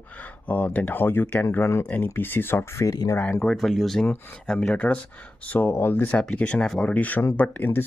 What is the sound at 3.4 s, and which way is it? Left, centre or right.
Speech, centre.